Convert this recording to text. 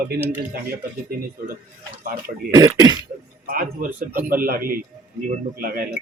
अभिनंदन, चांगल्या पद्धतीने सोडत पार पडली आहे. तर 5 वर्ष तब्बल लागली निवडणूक लागायला.